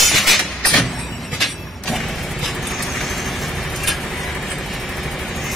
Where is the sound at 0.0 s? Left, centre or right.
Centre.